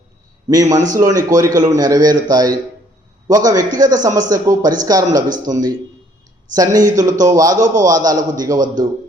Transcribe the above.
మీ మనసులోని కోరికలు నెరవేరుతాయి. ఒక వ్యక్తిగత సమస్యకు పరిష్కారం లభిస్తుంది. సన్నిహితులతో వాదోపవాదాలకు దిగవద్దు.